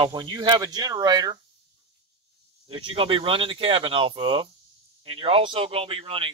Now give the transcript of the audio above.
When you have a generator that you're going to be running the cabin off of, and you're also going to be running